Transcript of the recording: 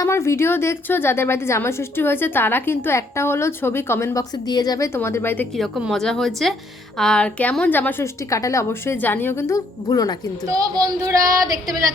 আমার ভিডিও দেখছো, যাদের বাড়িতে জামাই ষষ্ঠী হয়েছে তারা কিন্তু একটা হলো ছবি কমেন্ট বক্সে দিয়ে যাবে তোমাদের বাড়িতে কীরকম মজা হয়েছে আর কেমন জামাই ষষ্ঠী কাটালে অবশ্যই জানিও, কিন্তু ভুলো না কিন্তু। তো বন্ধুরা দেখতে পেলে।